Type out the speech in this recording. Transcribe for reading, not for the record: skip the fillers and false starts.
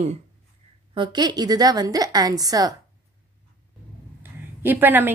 Okay, இதுதான் வந்து answer. இப்போ நம்ம